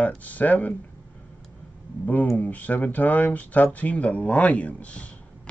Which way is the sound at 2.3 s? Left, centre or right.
Centre.